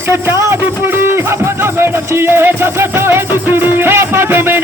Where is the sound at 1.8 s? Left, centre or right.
Right.